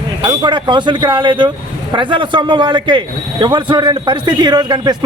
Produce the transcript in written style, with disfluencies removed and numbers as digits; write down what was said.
అవి కూడా కౌన్సిల్కి రాలేదు. ప్రజల సొమ్ము వాళ్ళకి ఇవ్వాల్సినటువంటి పరిస్థితి ఈరోజు కనిపిస్తుంది.